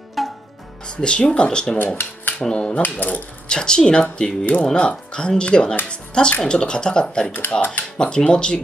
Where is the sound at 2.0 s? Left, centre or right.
Left.